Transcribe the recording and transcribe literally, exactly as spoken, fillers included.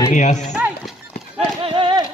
Jeremias.